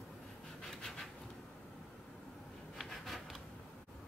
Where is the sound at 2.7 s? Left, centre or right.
Centre.